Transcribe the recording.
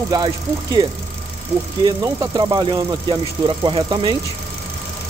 Gás. Por quê? Porque não está trabalhando aqui a mistura corretamente.